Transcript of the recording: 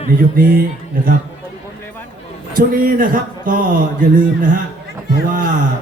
ในยุคนี้นะครับ ช่วงนี้นะครับก็อย่าลืมนะฮะเพราะว่า